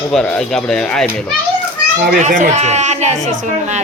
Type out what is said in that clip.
ઉપર આપણે આ મેલો. હા, બે સેમ જ છે.